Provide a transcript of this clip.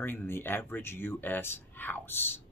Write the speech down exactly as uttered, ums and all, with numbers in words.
Than the average U S house.